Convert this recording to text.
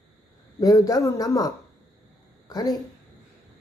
మేము దేవుడిని నమ్మాం, కానీ.